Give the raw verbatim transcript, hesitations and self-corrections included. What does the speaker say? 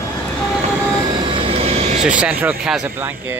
So central Casablanca.